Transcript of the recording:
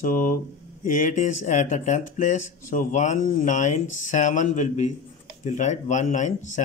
So 8 is at the 10th place, so 197 will be, we'll write 197.